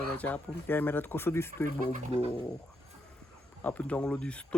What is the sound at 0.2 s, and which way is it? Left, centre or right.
Speech, centre.